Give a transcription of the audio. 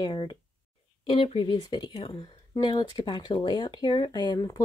Shared in a previous video. Now let's get back to the layout here. I am